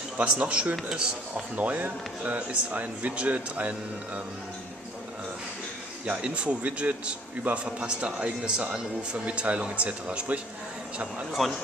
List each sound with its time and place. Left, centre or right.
0.2 s a man's voice: right
1.6 s a man's voice: right
6.0 s a man's voice: right
11.4 s speech: centre